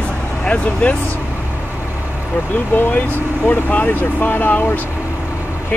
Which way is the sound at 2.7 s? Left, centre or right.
Left.